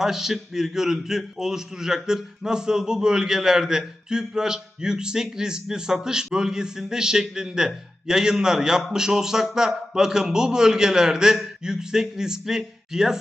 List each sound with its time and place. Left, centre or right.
0.0 s a man's voice: centre